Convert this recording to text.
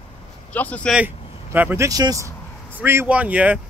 Just to say, my predictions, 3-1, yeah.